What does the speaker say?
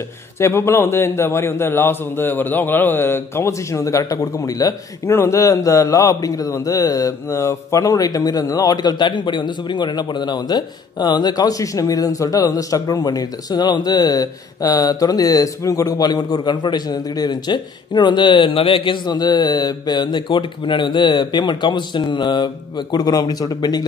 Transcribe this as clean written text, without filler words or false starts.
So எப்பப்பெல்லாம் வந்து இந்த மாதிரி வந்து லாஸ் வந்து வருதோ அவங்களால காம்பன்சேஷன் வந்து கரெக்டாக கொடுக்க முடியல. இன்னொன்று வந்து அந்த லா அப்படிங்கிறது வந்து ஃபண்டமெண்டல் ரைட்டை மீறதுனால ஆர்டிகல் 13 படி வந்து சுப்ரீம் கோர்ட் என்ன பண்ணுதுன்னா வந்து கான்ஸ்டியூஷனை மீறுதுன்னு சொல்லிட்டு அதை வந்து ஸ்ட்ரக் டவுன் பண்ணிடுது. ஸோ இதனால் வந்து தொடர்ந்து சுப்ரீம் கோர்ட்டுக்கும் பார்லிமெண்ட்டுக்கும் ஒரு கன்ஃபரன்டேஷன் இருந்துகிட்டே இருந்துச்சு. இன்னொன்று வந்து நிறைய கேசஸ் வந்து கோர்ட்டுக்கு பின்னாடி வந்து பேமெண்ட் காம்பன்சேஷன் கொடுக்கணும் அப்படின்னு சொல்லிட்டு பெண்டிங்கில்.